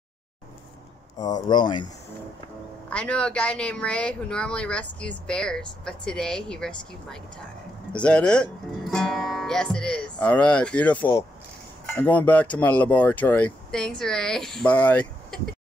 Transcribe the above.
Rolling. I know a guy named Ray who normally rescues bears, but today he rescued my guitar. Is that it? Yes, it is. All right, beautiful. I'm going back to my laboratory. Thanks, Ray. Bye.